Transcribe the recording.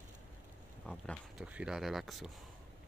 Dobra, to chwila relaksu.